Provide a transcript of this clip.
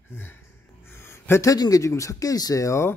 배 터진 게 지금 섞여 있어요.